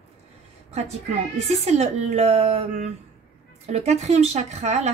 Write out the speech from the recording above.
Pratiquement. Ici, c'est le quatrième chakra, la